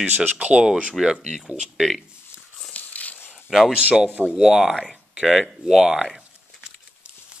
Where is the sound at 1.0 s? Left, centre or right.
Centre.